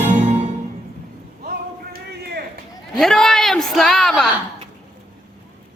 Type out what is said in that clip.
Героям слава!